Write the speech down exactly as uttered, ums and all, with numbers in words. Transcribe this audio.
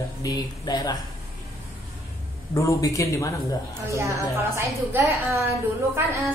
Di daerah dulu bikin di mana enggak? Oh iya, kalau saya juga uh, dulu kan uh,